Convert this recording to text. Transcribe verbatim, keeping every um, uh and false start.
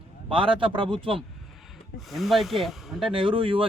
భారత ప్రభుత్వం ఎన్వైకే అంటే నెహ్రూ యువ.